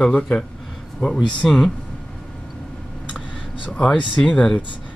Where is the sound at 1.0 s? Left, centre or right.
Left.